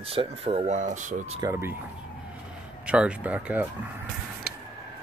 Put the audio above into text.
Sitting for a while, so it's got to be charged back up.